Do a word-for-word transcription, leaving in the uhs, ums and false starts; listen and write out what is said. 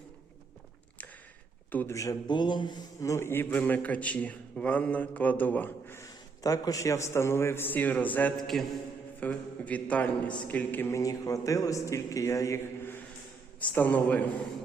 Тут вже було. Ну і вимикачі, ванна, кладова. Також я встановив всі розетки в вітальні. Скільки мені хватило, стільки я їх встановив.